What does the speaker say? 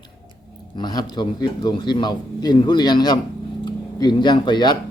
มาฮับชมคลิปลุงขี้เมากิ๋นทุเรียนครับ กิ๋นอย่างประหยัด